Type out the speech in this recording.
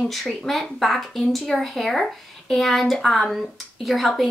Treatment back into your hair, and you're helping